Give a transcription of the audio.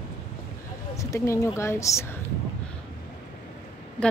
So, tignan nyo guys.